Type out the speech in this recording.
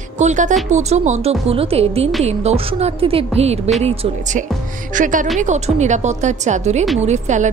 কলকাতার পুজো মণ্ডপগুলোতে দিন দিন দর্শনার্থীদের ভিড় বেড়েই চলেছে। সে কারণে কঠোর নিরাপত্তার চাদরে মুড়ে ফেলার।